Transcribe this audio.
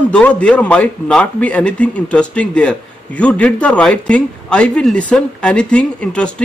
Though there might not be anything interesting there. You did the right thing. I will listen anything interesting.